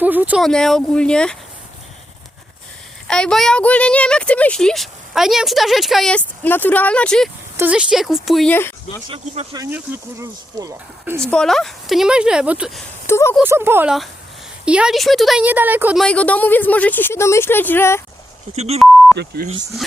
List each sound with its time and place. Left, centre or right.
0.0 s speech: centre
3.1 s speech: centre
7.5 s speech: centre
9.0 s speech: right
9.6 s speech: centre
11.3 s speech: centre
13.1 s speech: centre
13.3 s speech: centre
16.0 s a woman's voice: centre
18.5 s speech: right
19.1 s speech: right